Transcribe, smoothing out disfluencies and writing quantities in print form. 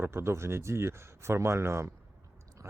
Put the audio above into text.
Про продовження дії формально.